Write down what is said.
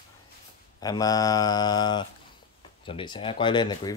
Em chuẩn bị sẽ quay lên để quý.